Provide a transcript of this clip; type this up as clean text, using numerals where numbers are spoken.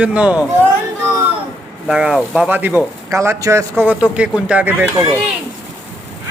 জন্য। দাঁড়াও, বাবা দিব। কালার চয়েস করো তো, কে কোনটা আগে বের করো।